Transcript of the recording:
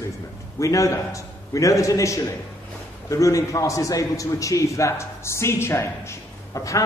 Movement. We know that. We know that initially the ruling class is able to achieve that sea change, a power.